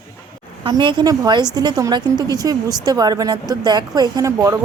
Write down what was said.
আমি এখানে ভয়েস দিলে তোমরা কিন্তু কিছুই বুঝতে পারবে না। তো দেখো এখানে বড়।